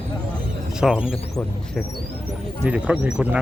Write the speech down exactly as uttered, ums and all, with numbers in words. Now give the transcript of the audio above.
ซ้อมกันทุกคนเสร็จ นี่เดี๋ยวเขามีคนนั่ง